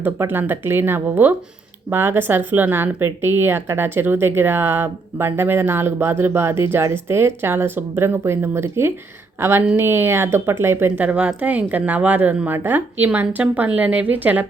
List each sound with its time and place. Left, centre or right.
0.0 s a woman's voice: right
10.9 s a woman's voice: centre